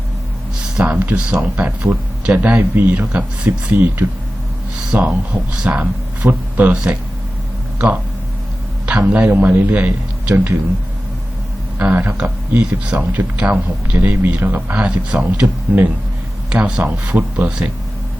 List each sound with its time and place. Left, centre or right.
0.6 s speech: centre
6.2 s speech: right
6.6 s speech: centre
8.9 s a man's voice: centre
11.8 s speech: right